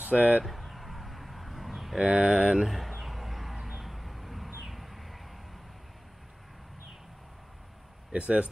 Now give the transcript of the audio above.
Set, and it says